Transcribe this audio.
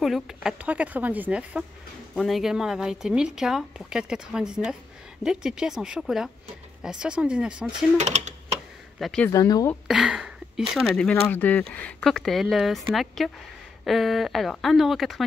Look à 3,99 €. On a également la variété Milka pour 4,99 €. Des petites pièces en chocolat à 79 centimes. La pièce d'1 euro. Ici, on a des mélanges de cocktails, snacks. Alors, 1,99 €